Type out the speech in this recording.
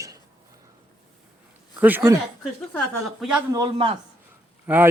Kış gün. Evet, kışlık salatalık bu yazın olmaz. Ha.